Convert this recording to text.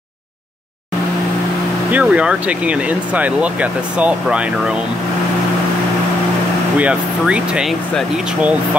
Here we are taking an inside look at the salt brine room. We have three tanks that each hold